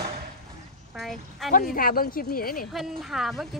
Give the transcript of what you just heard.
ไป คนสิถ่าเบิ่งคลิปนี้ได้นี่ เพิ่นถามว่ากิน